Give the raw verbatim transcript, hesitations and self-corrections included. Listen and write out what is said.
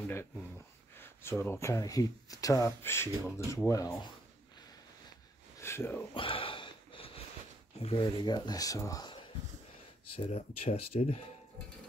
It, and so it'll kind of heat the top shield as well. So I've already got this all set up and tested.